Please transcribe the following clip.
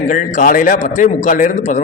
காலையில் 10:45 இருந்து.